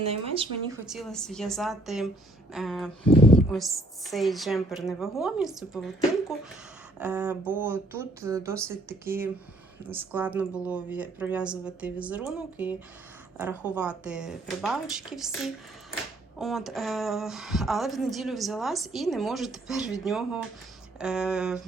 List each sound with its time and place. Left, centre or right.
0.0 s speech: centre
0.9 s a woman's voice: centre
3.1 s speech: centre
3.3 s a woman's voice: centre
7.0 s a woman's voice: centre